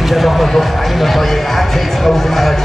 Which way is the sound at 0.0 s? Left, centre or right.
Centre.